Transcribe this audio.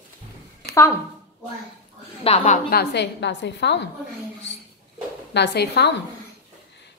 Phong. Bảo say Phong. Bảo say Phong.